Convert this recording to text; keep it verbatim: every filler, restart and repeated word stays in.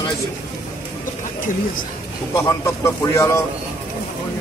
জনাইছোঁ। শোকসন্তপ্ত পৰিয়ালৰ।